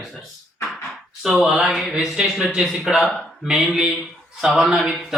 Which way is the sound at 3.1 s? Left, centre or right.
Centre.